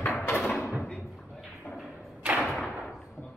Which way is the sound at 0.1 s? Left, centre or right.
Left.